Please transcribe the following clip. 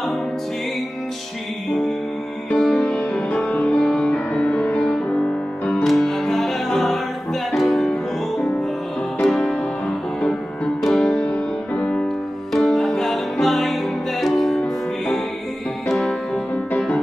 Counting sheep. I got a heart that can hold love. I got a mind that can think.